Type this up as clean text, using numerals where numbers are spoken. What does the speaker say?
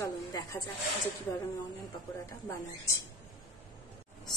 চলুন দেখা যাক যে কীভাবে আমি অনিয়ন পাকোড়াটা বানাচ্ছি।